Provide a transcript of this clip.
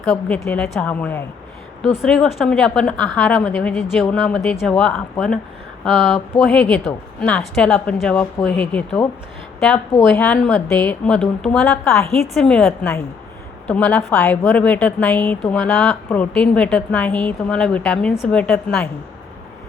Cup घेतलेल्या चहामुळे आहे. दुसरी गोष्ट म्हणजे आपण आहारामध्ये म्हणजे जेवणामध्ये जेव्हा आपण पोहे घेतो, नाश्त्याला आपण जेव्हा पोहे घेतो, त्या पोह्यांमध्ये मधून तुम्हाला काहीच मिळत नाही. तुम्हाला फायबर भेटत नाही, तुम्हाला प्रोटीन भेटत नाही, तुम्हाला विटामिन्स भेटत नाही.